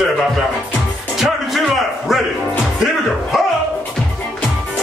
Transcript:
About that. Turn it to the left. Ready. Here we go. Up.